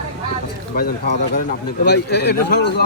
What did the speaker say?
ভাইজান খাওয়া দাওয়া করেন আপনি। ভাই, এটা।